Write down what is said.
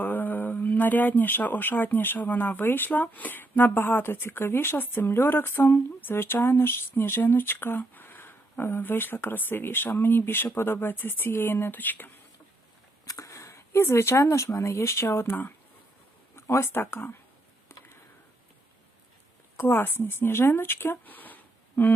Нарядніша, ошатніша вона вийшла, набагато цікавіша з цим люрексом. Звичайно ж, сніжиночка вийшла красивіша. Мені більше подобається з цієї ниточки. І, звичайно ж, в мене є ще одна. Ось така. Класні сніжиночки.